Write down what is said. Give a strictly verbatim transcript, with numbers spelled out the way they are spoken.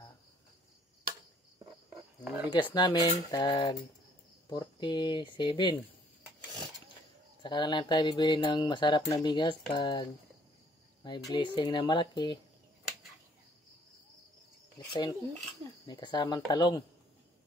Yung bigas namin, tag forty-seven. Saka na lang tayo bibili ng masarap na bigas pag may blessing na malaki. Ito yun, may kasamang talong.